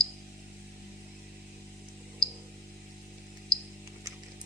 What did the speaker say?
(no speech)